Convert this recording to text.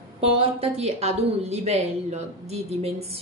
Portati ad un livello di dimensione.